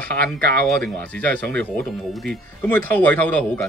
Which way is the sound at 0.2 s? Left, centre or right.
Right.